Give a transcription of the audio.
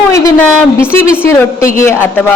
ಇದನ್ನ ಬಿಸಿ ಬಿಸಿ ರೊಟ್ಟಿಗೆ ಅಥವಾ